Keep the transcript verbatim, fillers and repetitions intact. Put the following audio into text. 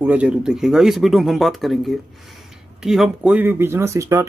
पूरा जरूर देखिएगा। इस वीडियो में हम बात करेंगे कि हम कोई भी बिजनेस स्टार्ट।